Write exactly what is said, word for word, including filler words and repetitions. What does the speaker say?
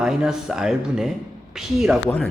마이너스 R분의 P라고 하는.